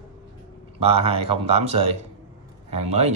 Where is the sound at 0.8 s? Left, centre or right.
Centre.